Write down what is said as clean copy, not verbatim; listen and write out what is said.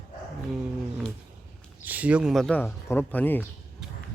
지역마다 번호판이.